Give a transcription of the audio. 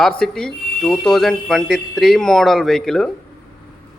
City 2023 model vehicle.